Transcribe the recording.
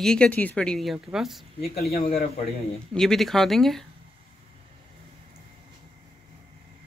ये क्या चीज़ पड़ी हुई है आपके पास? ये कलियां वगैरह पड़ी हुई हैं। ये भी दिखा देंगे?